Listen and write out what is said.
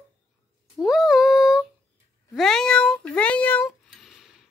Venham, venham.